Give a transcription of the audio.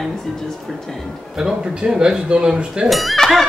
You just pretend. I don't pretend, I just don't understand.